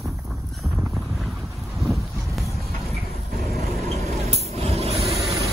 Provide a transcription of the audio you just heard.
(no speech)